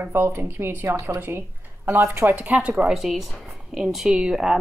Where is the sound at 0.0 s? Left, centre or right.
Right.